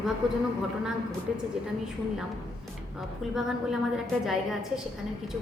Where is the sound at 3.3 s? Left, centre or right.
Centre.